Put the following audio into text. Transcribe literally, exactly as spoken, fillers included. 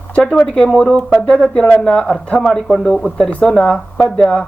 ಚಟುವಟಿಕೆ ಮೂರು, ಪದ್ಯದ ತಿರುಳನ್ನ ಅರ್ಥ ಮಾಡಿಕೊಂಡು ಉತ್ತರಿಸೋಣ. ಪದ್ಯ.